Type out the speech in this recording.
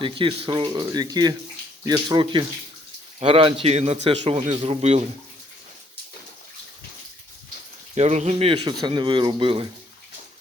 Які є сроки гарантії на це, що вони зробили? Я розумію, що це не ви робили.